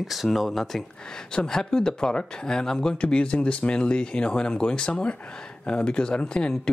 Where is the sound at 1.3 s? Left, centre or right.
Centre.